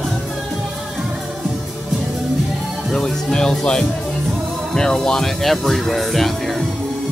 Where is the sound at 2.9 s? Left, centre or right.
Centre.